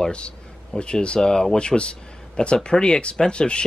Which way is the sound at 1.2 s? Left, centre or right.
Left.